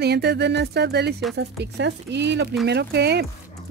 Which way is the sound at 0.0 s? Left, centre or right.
Right.